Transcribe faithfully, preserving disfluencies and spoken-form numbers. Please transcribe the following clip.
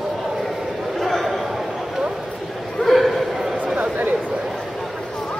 That was Elliot's though.